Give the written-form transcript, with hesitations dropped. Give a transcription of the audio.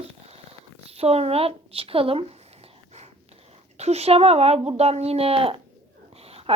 Sonra çıkalım. Tuşlama var. Buradan yine.